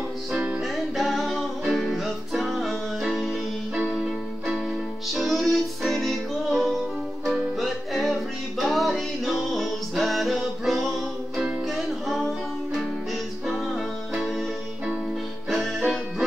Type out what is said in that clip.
And out of time. Should it cynical, but everybody knows that a broken heart is blind. That a